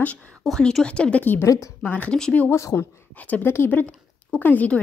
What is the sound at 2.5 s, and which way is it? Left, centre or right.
Speech, left.